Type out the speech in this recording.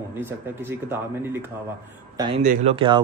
हो नहीं सकता, किसी किताब में नहीं लिखा हुआ। टाइम देख लो क्या।